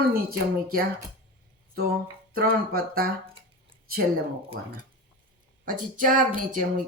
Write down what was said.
નીચે મૂક્યા તો ત્રણ પત્તા છેલ્લે મૂકવાના. પછી ચાર નીચે મૂક્યા.